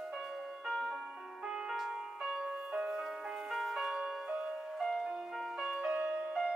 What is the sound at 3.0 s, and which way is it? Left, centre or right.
Music, centre.